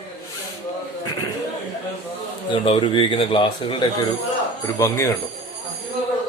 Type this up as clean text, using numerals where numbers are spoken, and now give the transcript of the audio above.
ഇതുകൊണ്ട് അവരുപയോഗിക്കുന്ന ഗ്ലാസ്സുകളുടെയൊക്കെ ഒരു ഭംഗി കണ്ടോ.